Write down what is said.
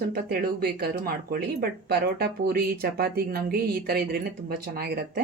ಸ್ವಲ್ಪ ತೆಳುವು ಬೇಕಾದರೂ ಮಾಡ್ಕೊಳ್ಳಿ, ಬಟ್ ಪರೋಟ, ಪೂರಿ, ಚಪಾತಿಗೆ ನಮಗೆ ಈ ಥರ ಇದ್ರೇ ತುಂಬ ಚೆನ್ನಾಗಿರುತ್ತೆ.